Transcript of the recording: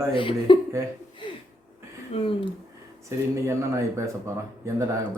எப்படி? சரி, இன்னைக்கு என்ன நாய் பேச போகிறோம்? எந்த டாகை?